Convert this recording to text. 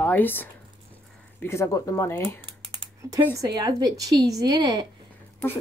Guys, because I got the money. Don't say that, it's a bit cheesy, isn't it?